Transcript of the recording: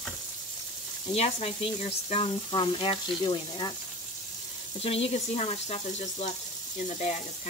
And yes, my fingers stung from actually doing that. Which, I mean, you can see how much stuff is just left in the bag. It's kind